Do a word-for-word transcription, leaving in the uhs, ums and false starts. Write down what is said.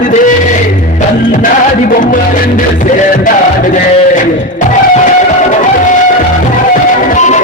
கண்ணாடி பொம்மை ரெண்டு சேர்ந்தாடுதே.